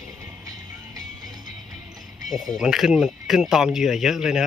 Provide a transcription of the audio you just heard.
โอ้โห มันขึ้นตอมเหยื่อเยอะเลยนะ